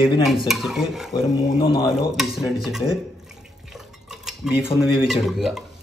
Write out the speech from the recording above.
വേവിനനുസരിച്ചിട്ട് ഒരു 3-4 വിസിലടിച്ചിട്ട് ബീഫൊന്ന് വേവിച്ചെടുക്കുക.